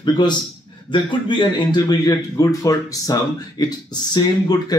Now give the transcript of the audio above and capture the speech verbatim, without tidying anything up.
Because there could be an intermediate good for some, it same good can